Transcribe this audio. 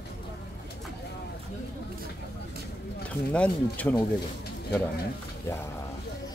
청란 6,500원 계란. 야.